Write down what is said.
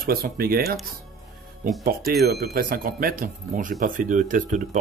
60 MHz, donc portée à peu près 50 mètres. Bon, j'ai pas fait de test de portée.